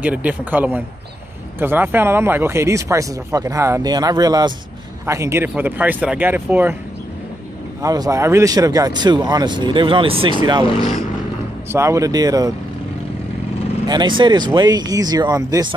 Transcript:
Get a different color one. Because when I found out, I'm like, okay, these prices are fucking high. And then I realized I can get it for the price that I got it for. I was like, I really should have got two, honestly. They was only $60. So I would have did a... And they said it's way easier on this.